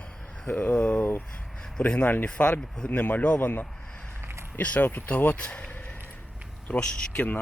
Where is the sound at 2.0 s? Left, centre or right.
Left.